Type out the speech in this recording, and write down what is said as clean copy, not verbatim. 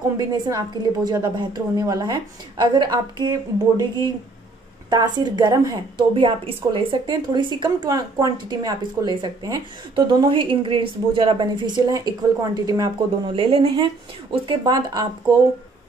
Combination आपके लिए बहुत ज़्यादा बेहतर होने वाला है। अगर आपके बॉडी की तासीर गर्म है तो भी आप इसको ले सकते हैं, थोड़ी सी कम क्वांटिटी में आप इसको ले सकते हैं। तो दोनों ही इंग्रेडिएंट्स बहुत ज़्यादा बेनिफिशियल हैं, इक्वल क्वांटिटी में आपको दोनों ले लेने हैं। उसके बाद आपको